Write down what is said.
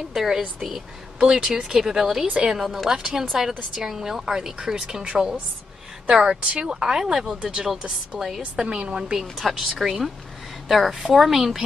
There is the Bluetooth capabilities, and on the left-hand side of the steering wheel are the cruise controls. There are two eye-level digital displays, the main one being touchscreen. There are four main